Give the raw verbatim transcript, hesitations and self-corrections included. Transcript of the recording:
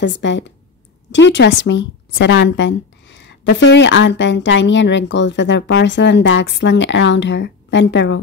His bed. "Do you trust me?" said Aunt Pen. The fairy Aunt Pen, tiny and wrinkled, with her parcel and bag slung around her, went Pero.